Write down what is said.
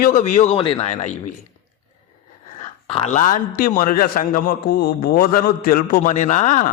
వియోగములే నాయన ఇవి. అలాంటి మనుజ సంగముకు బోధను తెలుపుమనినా.